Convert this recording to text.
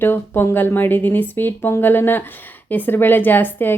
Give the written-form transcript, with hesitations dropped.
ಪೊಂಗಲ್ ಮಾಡಿದ್ದೀನಿ. ಸ್ವೀಟ್ ಪೊಂಗಲನ್ನು ಹೆಸರುಬೇಳೆ ಜಾಸ್ತಿ.